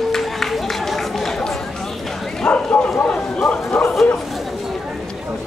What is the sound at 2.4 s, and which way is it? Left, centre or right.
Bow-wow, left.